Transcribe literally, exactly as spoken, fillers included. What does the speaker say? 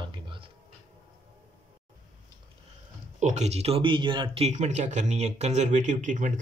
के बाद। ओके जी, तो अभी जो है ना ट्रीटमेंट क्या करनी है, कंजर्वेटिव ट्रीटमेंट।